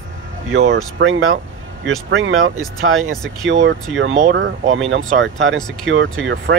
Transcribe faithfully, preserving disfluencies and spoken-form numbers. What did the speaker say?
Your spring mount. Your spring mount is tied and secure to your motor, or I mean, I'm sorry, tied and secure to your frame.